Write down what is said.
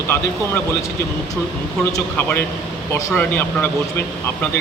তাদেরকেও আমরা বলেছি যে মুখরোচক খাবারের পসরা নিয়ে আপনারা বসবেন, আপনাদের।